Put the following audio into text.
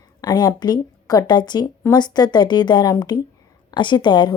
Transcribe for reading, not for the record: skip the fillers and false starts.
आणि आपली कटाची मस्त तर्रीदार आमटी अशी तयार होते.